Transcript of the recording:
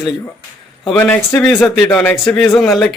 പോവാം. അപ്പോൾ next piece എത്തിട്ടോ. Next piece നല്ല.